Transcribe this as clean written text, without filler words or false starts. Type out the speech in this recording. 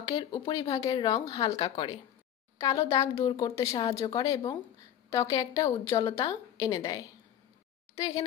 ত্বকের উপরিভাগের রং হালকা করে, কালো দাগ দূর করতে সাহায্য করে এবং ত্বকে একটা উজ্জ্বলতা এনে দেয়। তো এখানে।